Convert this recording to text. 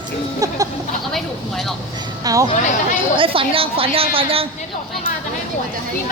แต่ก็ไม่ถูกหวยหรอก เอา ไอ้ยฝันยังฝันยังฝันยัง เข้ามาจะให้หวย